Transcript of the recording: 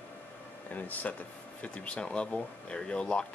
And it's set to 50% level. There we go, locked.